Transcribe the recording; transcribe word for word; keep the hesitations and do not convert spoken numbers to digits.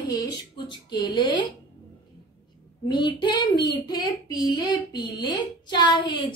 महेश कुछ केले, मीठे मीठे पीले पीले चाहे।